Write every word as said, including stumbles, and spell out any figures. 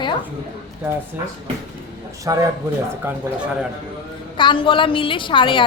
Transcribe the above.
এটা আছে সাড়ে আট ভরি আছে, কান গলা সাড়ে আট ভরি। কান গলা মিলে সাড়ে।